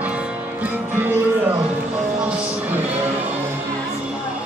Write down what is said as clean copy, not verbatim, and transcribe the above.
Big deal, I swear.